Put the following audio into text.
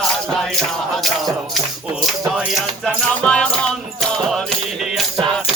জ্বালাইয়া দাও ও দয়াল চান আমার অন্তরে একটা।